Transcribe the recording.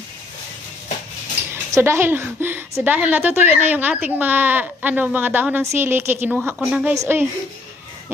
So dahil natutuyo na yung ating mga dahon ng sili, kaya kinuha ko na, guys. Uy.